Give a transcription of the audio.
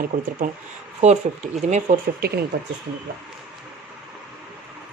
கொடுத்துருப்பாங்க. 450. இதுவுமே 450க்கு நீங்கள் பர்ச்சேஸ் பண்ணிக்கலாம்.